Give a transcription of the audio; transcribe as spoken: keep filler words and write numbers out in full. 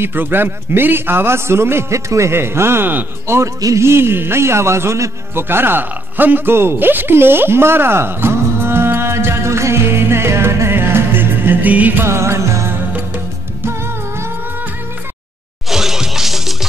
Programme मेरी आवाज सुनो में हिट हुए हैं। हाँ, और इन्हीं नई आवाजों ने पुकारा हमको इश्क ने मारा। हाँ, जादू है ये नया नया दिल है दीवाना।